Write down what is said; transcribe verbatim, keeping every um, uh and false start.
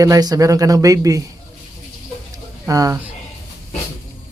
Eliza, meron ka ng baby. Ah.